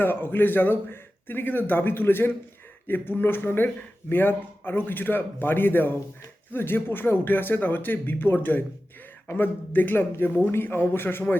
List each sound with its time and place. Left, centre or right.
0.0 s speech: left